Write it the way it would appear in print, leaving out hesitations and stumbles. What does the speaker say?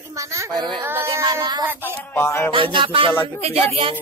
Gimana? Pak RW. Bagaimana? Pak RW-nya juga lagi kejadian.